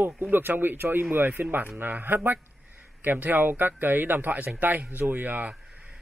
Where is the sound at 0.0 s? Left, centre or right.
Right.